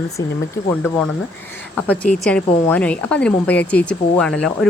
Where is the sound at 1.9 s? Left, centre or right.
Centre.